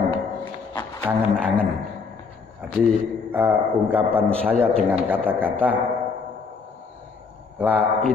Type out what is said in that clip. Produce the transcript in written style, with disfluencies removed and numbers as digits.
Angen-angen. Jadi ungkapan saya dengan kata-kata la.